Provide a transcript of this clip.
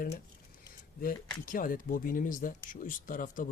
Ve iki adet bobinimiz de şu üst tarafta.